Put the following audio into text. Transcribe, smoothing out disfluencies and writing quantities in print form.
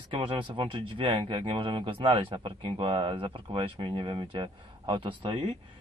Możemy sobie włączyć dźwięk, jak nie możemy go znaleźć na parkingu, a zaparkowaliśmy i nie wiemy, gdzie auto stoi.